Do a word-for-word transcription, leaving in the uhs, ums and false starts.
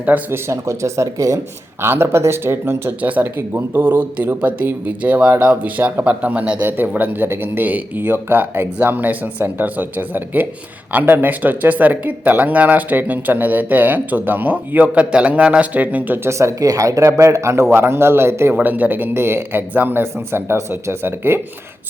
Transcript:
Centres విషయానికి వచ్చేసరికి Andhra Pradesh state నుంచి వచ్చేసరికి గుంటూరు, తిరుపతి, విజయవాడ, విశాఖపట్నం అనేది అయితే ఇవ్వడం జరిగింది ఈ యొక్క ఎగ్జామినేషన్ సెంటర్స్ వచ్చేసరికి. అండ్ నెక్స్ట్ వచ్చేసరికి తెలంగాణ స్టేట్ నుంచి అనేది అయితే చూద్దాము. ఈ యొక్క తెలంగాణ స్టేట్ నుంచి వచ్చేసరికి హైదరాబాద్ అండ్ వరంగల్ అయితే ఇవ్వడం జరిగింది ఎగ్జామినేషన్ సెంటర్స్ వచ్చేసరికి.